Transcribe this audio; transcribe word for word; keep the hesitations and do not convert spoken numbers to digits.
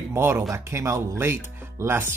Model that came out late last